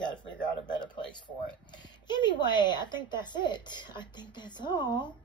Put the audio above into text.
Got to figure out a better place for it. Anyway, I think that's it. I think that's all.